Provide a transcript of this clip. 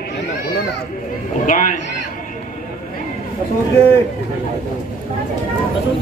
वो कहाँ है?